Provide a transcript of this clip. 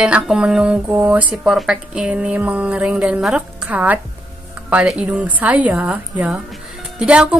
Dan aku menunggu si Porpack ini mengering dan merekat kepada hidung saya ya. Jadi aku